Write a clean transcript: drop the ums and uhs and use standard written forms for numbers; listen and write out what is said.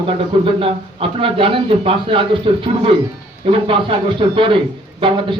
কর্মকাণ্ড করবেন না। আপনারা জানেন যে 5ই আগস্টের পূর্বে এবং 5ই আগস্টের পরে বাংলাদেশের।